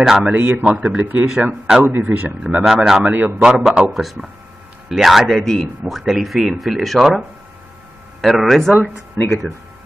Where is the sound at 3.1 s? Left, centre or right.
Right.